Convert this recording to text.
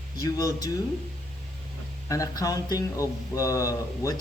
You will do an accounting of what